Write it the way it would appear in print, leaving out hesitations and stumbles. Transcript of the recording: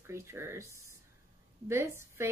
Creatures. This